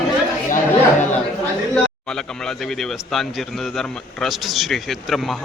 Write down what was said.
मला कमळादेवी देवस्थान जीर्णोद्धार ट्रस्ट, श्री क्षेत्र.